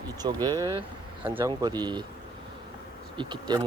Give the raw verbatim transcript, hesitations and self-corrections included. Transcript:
이쪽에 한 장벌이 있기 때문에.